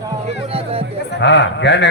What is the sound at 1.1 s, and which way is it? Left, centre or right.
Speech, left.